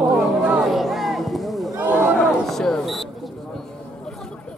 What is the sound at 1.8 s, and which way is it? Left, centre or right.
Speech, right.